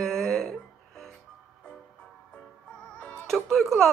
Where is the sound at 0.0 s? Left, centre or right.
Centre.